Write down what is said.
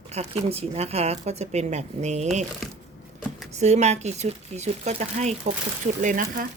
ค่ะกิมจินะคะก็จะเป็นแบบนี้ ซื้อมากี่ชุดกี่ชุดก็จะให้ครบทุกชุดเลยนะคะ